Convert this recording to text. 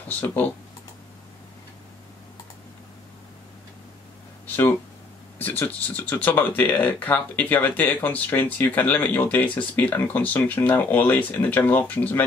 Possible. So it's about data cap. If you have a data constraint, you can limit your data speed and consumption now or later in the general options menu.